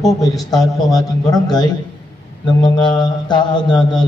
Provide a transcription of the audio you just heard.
Po, may listahan po ang ating barangay ng mga tao na.